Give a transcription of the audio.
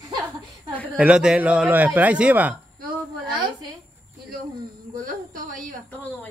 Los spray sí va. Los volados sí. Y los golosos todo ahí va. Todo.